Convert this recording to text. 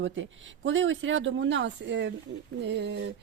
Коли ось рядом у нас.